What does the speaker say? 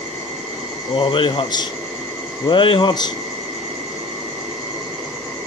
Oh, very hot. Very hot.